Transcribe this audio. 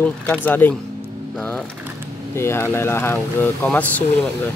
Cắt gia đình. Đó. Thì hàng này là hàng Komatsu nha mọi người.